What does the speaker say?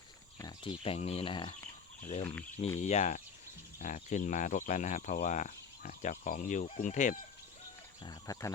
ที่แปลงนี้นะฮะเริ่มมีหญ้า ขึ้นมารกแล้วนะฮะเพราะว่าเจ้าของอยู่กรุงเทพ พัฒนา